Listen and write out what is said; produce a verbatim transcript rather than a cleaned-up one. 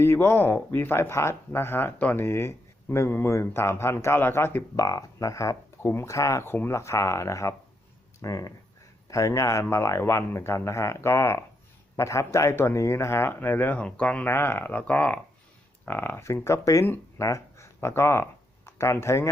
Vivo วี ไฟว์ Plus นะฮะ ตัวนี้ หมื่นสามพันเก้าร้อยเก้าสิบ บาทนะครับ คุ้มค่าคุ้มราคานะครับ นี่ ใช้งานมาหลายวันเหมือนกันนะฮะ ก็ ประทับใจตัวนี้นะฮะ ในเรื่องของกล้องหน้าแล้วก็ fingerprint นะ แล้วก็ การใช้งาน